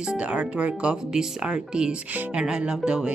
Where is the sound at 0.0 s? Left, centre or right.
Centre.